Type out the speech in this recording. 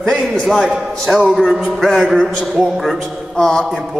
Things like cell groups, prayer groups, support groups are important.